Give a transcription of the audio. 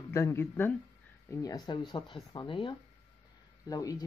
جدا جدا اني اساوي سطح الصينية. لو ايدي.